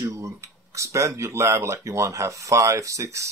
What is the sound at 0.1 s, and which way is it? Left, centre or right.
Speech, right.